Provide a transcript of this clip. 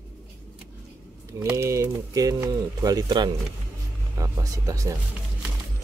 Ini mungkin 2 literan kapasitasnya.